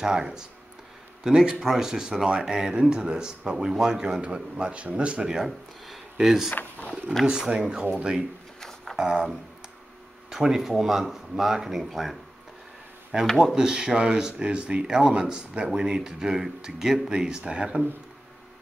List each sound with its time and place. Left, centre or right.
0.0 s speech: centre
6.5 s speech: left
7.2 s speech: centre
8.5 s a sound: centre
8.9 s speech: centre
13.1 s speech: centre